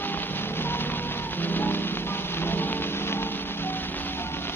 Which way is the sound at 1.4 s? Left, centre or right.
Left.